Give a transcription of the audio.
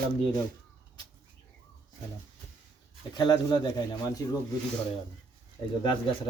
সালাম দিয়ে দাও, সালাম। খেলাধুলা দেখায় না, মানসিক রোগ বেশি ধরে। আমি এই যে গাছ গাছরা।